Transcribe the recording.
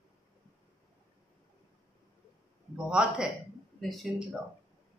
बहुत है, निश्चिंत रहो।